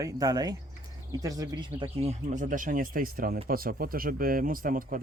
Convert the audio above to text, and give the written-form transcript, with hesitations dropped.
Dalej. I też zrobiliśmy takie zadaszenie z tej strony. Po co? Po to, żeby móc tam odkładać.